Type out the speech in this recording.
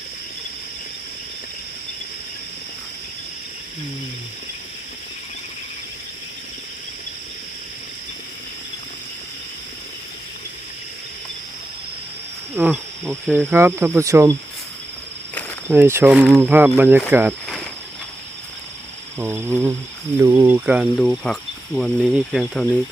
โอเคครับท่านผู้ชม ให้ชมภาพบรรยากาศ ของ ดูการดูผักวันนี้เพียงเท่านี้